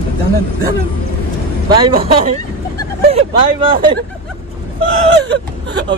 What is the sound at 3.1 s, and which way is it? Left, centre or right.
Speech, centre.